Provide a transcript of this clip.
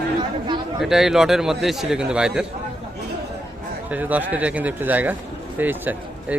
এটা এই লটের মধ্যেই ছিল কিন্তু ভাইদের। শেষে 10 কেজি কিন্তু একটু জায়গা, 23 চাই। এই।